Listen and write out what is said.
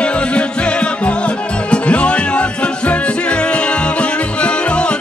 Joj, ja sam šećer.